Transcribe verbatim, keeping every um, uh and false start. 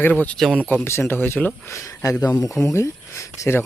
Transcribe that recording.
আগের বছর যেমন কম্পিটিশানটা হয়েছিল একদম মুখোমুখি, সেরকম।